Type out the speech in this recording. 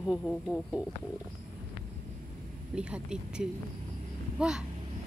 Lihat itu. Wah.